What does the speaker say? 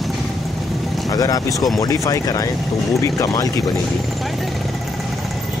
अगर आप इसको मॉडिफाई कराएं तो वो भी कमाल की बनेगी।